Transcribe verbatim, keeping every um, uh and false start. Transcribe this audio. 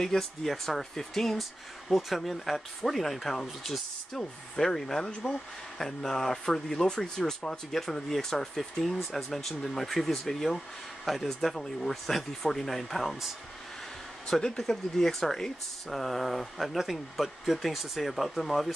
Biggest D X R fifteens will come in at forty-nine pounds, which is still very manageable. And uh, for the low frequency response you get from the D X R fifteens, as mentioned in my previous video, uh, it is definitely worth the forty-nine pounds. So I did pick up the D X R eights. Uh, I have nothing but good things to say about them, obviously.